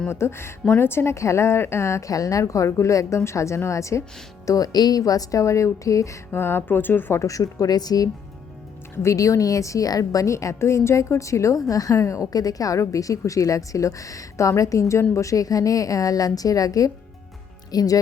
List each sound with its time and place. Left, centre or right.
0.1 s a woman's voice: left
4.4 s a woman's voice: left
6.3 s speech: left
7.2 s a woman's voice: left
9.0 s a woman's voice: left